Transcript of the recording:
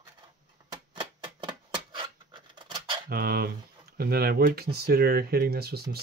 And then I would consider hitting this with some